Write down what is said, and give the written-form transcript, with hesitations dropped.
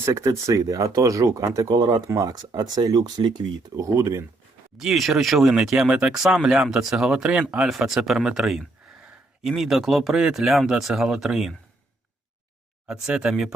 Інсектициди, АТО Жук, Антиколорад Макс, АЦ Люкс Ліквід, Гудвін. Діючі речовини: тіаметоксам, лямбда-цигалотрин, альфа-циперметрин, імідаклоприд, лямбда-цигалотрин, ацетаміприд.